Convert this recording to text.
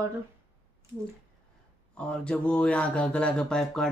और जब वो यहाँ का गला का पाइप काट।